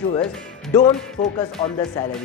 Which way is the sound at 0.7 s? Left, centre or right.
Centre.